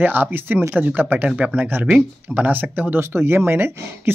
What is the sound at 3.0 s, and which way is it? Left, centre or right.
Speech, right.